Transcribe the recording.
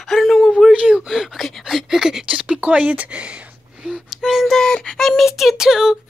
I don't know where were you. Okay, just be quiet. And Dad, I missed you too.